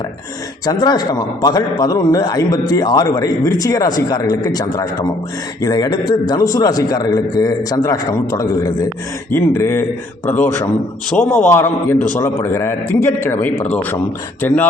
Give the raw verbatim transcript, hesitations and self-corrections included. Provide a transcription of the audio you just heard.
சந்திராஷ்டமம் பகல் பதினொன்று ஐம்பத்தி ஆறு வரை விருச்சிக ராசிக்காரர்களுக்கு சந்திராஷ்டமம். இதையடுத்து தனுசு ராசிக்காரர்களுக்கு சந்திராஷ்டமம் தொடங்குகிறது. இன்று பிரதோஷம், சோமவாரம் என்று சொல்லப்படுகிற திங்கட்கிழமை பிரதோஷம். தென்னா.